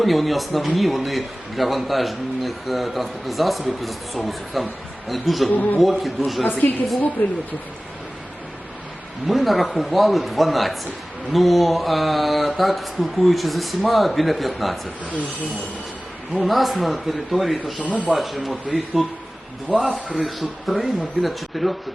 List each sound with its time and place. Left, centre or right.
0.0 s a man's voice: centre
6.4 s a woman's voice: left
7.2 s speech: left
9.2 s a man's voice: centre
16.3 s a man's voice: centre
19.7 s a man's voice: centre
20.1 s a man's voice: centre